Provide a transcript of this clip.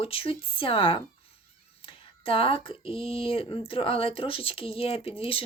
Почуття. Так, але трошечки є підвішений.